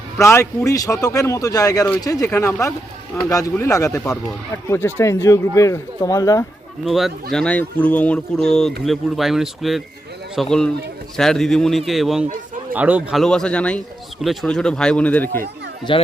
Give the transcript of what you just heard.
প্রায় 20 শতকের মতো জায়গা রয়েছে যেখানে আমরা গাছগুলি লাগাতে পারবো। এক প্রচেষ্টা এনজিও গ্রুপের তমালদা। ধন্যবাদ জানাই পূর্ব অমরপুর ও ধুলেপুর প্রাইমারি স্কুলের সকল স্যার দিদিমণিকে এবং আরও ভালোবাসা জানাই স্কুলের ছোটো ছোটো ভাই বোনেদেরকে যারা।